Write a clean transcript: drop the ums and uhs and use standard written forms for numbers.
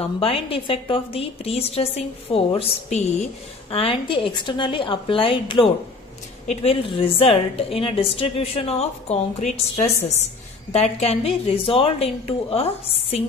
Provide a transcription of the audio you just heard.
Combined effect of the prestressing force P and the externally applied load, it will result in a distribution of concrete stresses that can be resolved into a single.